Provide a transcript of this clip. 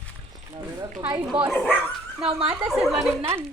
Hi boss, ನಾವು ಮಾತಾಡ್ಸಿದ್ವಾ ನಿಮ್ಮನ್ನ?